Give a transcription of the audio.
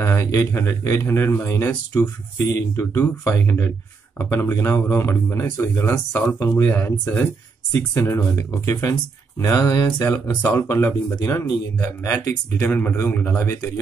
800. 800 minus 250 into 2, 500. அப்போ நம்மளுக்கு என்ன வரும் அப்படின்னு பண்ணால், ஸோ இதெல்லாம் சால்வ் பண்ணும்போது ஆன்சர் 600 வருது. ஓகே ஃப்ரெண்ட்ஸ், நான் ஏன் சால்வ் பண்ணல அப்படின்னு பார்த்தீங்கன்னா, நீங்கள் இந்த மேட்ரிக்ஸ் டிட்டர்மின் பண்ணுறது உங்களுக்கு நல்லாவே தெரியும்.